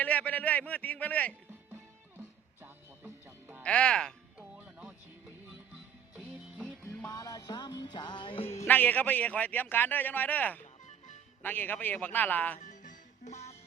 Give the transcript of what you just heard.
เรื่อยไปเรื่อยๆ มือติงไปเรื่อย เออ นางเอกกับพระเอกคอยเตรียมการเด้อ จักหน่อยเด้อ นางเอกกับพระเอกบักหน้าลา